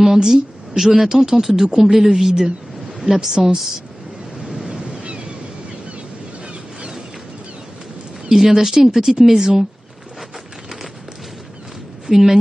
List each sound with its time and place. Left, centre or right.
0.0 s a woman's voice: centre
4.5 s waves: right
4.8 s ocean: right
8.3 s speech: centre
12.1 s speech: centre